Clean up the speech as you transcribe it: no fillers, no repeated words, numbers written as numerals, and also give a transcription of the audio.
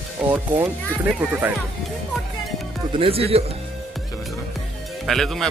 और कौन कितने प्रोटोटाइप है। तो दिनेश जी, चलो चलो, पहले तो मैं।